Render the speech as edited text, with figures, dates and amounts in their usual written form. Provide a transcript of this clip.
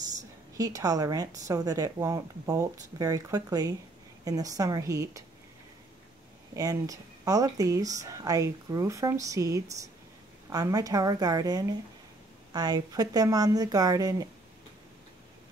Heat tolerant so that it won't bolt very quickly in the summer heat. And all of these I grew from seeds on my tower garden. I put them on the garden.